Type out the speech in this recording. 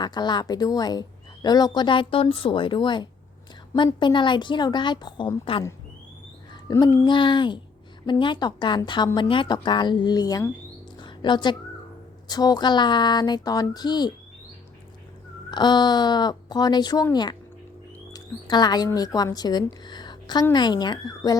กะลาไปด้วย แล้วเราก็ได้ต้นสวยด้วย มันเป็นอะไรที่เราได้พร้อมกัน แล้วมันง่าย มันง่ายต่อการทำมันง่ายต่อการเลี้ยง เราจะโชว์กะลาในตอนที่ พอในช่วงเนี้ยกะลายังมีความชื้น ข้างในเนี้ยเวลา